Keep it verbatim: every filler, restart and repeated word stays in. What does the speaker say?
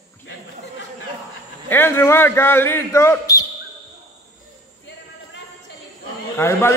En su marca, listo. Ahí va.